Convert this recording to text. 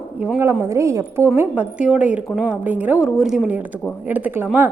இவங்கள மாதிரி எப்போவுமே பக்தியோடு இருக்கணும் அப்படிங்கிற ஒரு உறுதிமொழி எடுத்துக்குவோம். எடுத்துக்கலாமா?